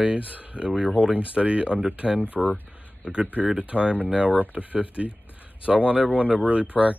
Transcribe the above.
We were holding steady under 10 for a good period of time, and now we're up to 50. So I want everyone to really practice.